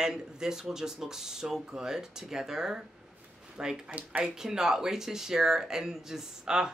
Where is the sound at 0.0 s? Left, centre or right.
Centre.